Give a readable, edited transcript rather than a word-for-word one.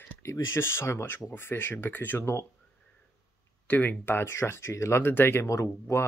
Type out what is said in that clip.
It was just so much more efficient because you're not doing bad strategy. The London Daygame model